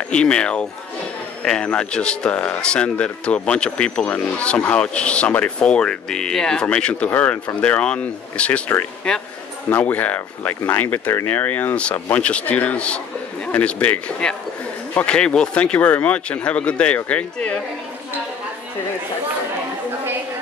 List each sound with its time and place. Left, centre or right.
0.1 s speech: centre
9.7 s speech: left